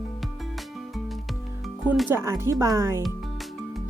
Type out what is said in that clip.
คุณจะอธิบาย